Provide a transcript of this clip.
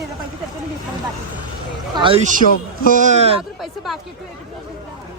पैसे त्यातून घेतले बाकीचे. आई शपथ. अजून पैसे बाकी आहेत, तू एक ड्रेस घेतला.